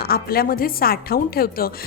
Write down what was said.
आपल्यामध्ये साठवून ठेवतं.